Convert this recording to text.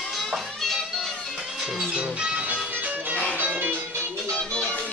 Çerçewe.